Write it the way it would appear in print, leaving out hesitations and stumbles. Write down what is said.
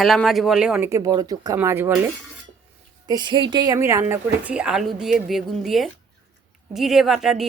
ভেলা মাছ বলে, অনেকে বড় চোখা মাছ বলে। তো সেইটাই আমি রান্না করেছি আলু দিয়ে, বেগুন দিয়ে, জিরে বাটা দিয়ে।